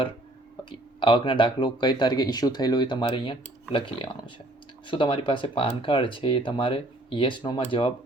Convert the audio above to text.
આવકના દાખલો કઈ તારીખે ઇસ્યુ થયેલો એ તમારે અહીંયા લખી લેવાનો છે. શું તમારી પાસે પાન કાર્ડ છે એ તમારે યસ નોમાં જવાબ.